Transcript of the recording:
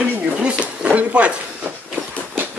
Линию, плюс залипать.